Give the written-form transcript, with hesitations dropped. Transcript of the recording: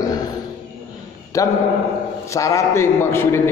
Dan syaratnya maksudnya.